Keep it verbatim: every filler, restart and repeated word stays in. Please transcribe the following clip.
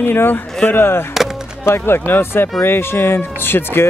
You know, but uh, like look, no separation, shit's good.